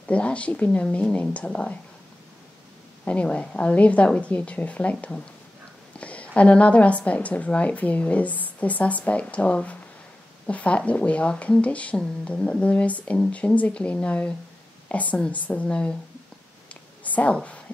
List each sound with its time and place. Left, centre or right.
0.0 s speech: centre
3.1 s speech: centre
17.0 s a woman's voice: centre